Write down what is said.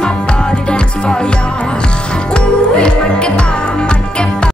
My body dance for ya. Ooh, ma che va, ma che va.